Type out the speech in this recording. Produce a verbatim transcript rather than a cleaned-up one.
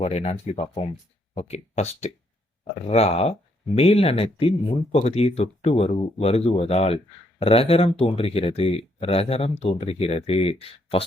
என்னன்னு சொல்லி பார்ப்போம். ஓகே, ஃபர்ஸ்ட் ரா மேல் அன்னத்தின் முன்பகுதியை தொட்டு வரு வருதுவதால் ரகரம் தோன்றுகிறது. ரகரம் தோன்றுகிறது. ஃபர்ஸ்ட்.